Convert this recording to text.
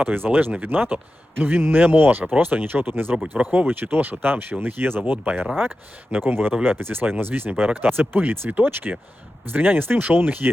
І залежний від НАТО, ну він не може просто нічого тут не зробити. Враховуючи то, що там ще у них є завод Байрак, на якому виготовляють ці славнозвісні Байрактар, це пыль и цветочки в зрівнянні з тим, що у них є.